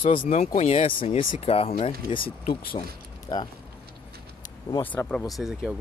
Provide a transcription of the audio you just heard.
Pessoas não conhecem esse carro, né? Esse Tucson, tá? Vou mostrar para vocês aqui.